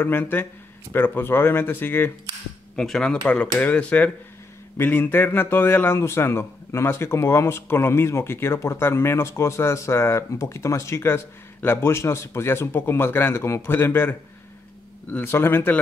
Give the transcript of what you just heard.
Anteriormente, pero pues obviamente sigue funcionando para lo que debe de ser. Mi linterna todavía la ando usando, nomás que como vamos con lo mismo, que quiero portar menos cosas, un poquito más chicas, la Bushnell pues ya es un poco más grande, como pueden ver. Solamente la